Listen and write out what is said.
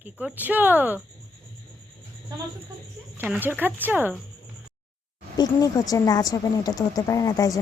কি করছো? চানাচুর খাচ্ছ? পিকনিক হচ্ছে, নাচ হবে না এটা তো হতে পারে না, তাই জন্য।